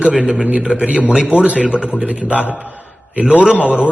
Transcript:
வேண்டும் என்கின்ற பெரிய முனைப்போடு செயல்பட்டுக் கொண்டிருக்கின்றார்கள். எல்லோரும் அவரோடு.